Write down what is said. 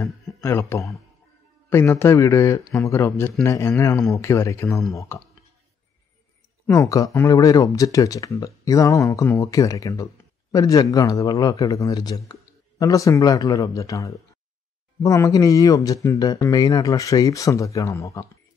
എളുപ്പമാണ്. അപ്പോൾ ഇന്നത്തെ വീഡിയോയിൽ നമുക്കൊരു ഒബ്ജക്റ്റിനെ എങ്ങനെയാണ് നോക്കി വരയ്ക്കുന്നതെന്ന് നോക്കാം. നോക്കുക, നമ്മളിവിടെ ഒരു ഒബ്ജക്റ്റ് വെച്ചിട്ടുണ്ട്. ഇതാണ് നമുക്ക് നോക്കി വരയ്ക്കേണ്ടത്. ഒരു ജഗ്ഗാണിത്, വെള്ളമൊക്കെ എടുക്കുന്നൊരു ജഗ്ഗ്. നല്ല സിമ്പിളായിട്ടുള്ളൊരു ഒബ്ജക്റ്റാണിത്. അപ്പോൾ നമുക്കിനി ഈ ഒബ്ജക്റ്റിന്റെ മെയിനായിട്ടുള്ള ഷേപ്സ് എന്തൊക്കെയാണെന്ന് നോക്കാം.